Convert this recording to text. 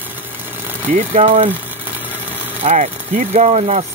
Keep going. All right, keep going. Now.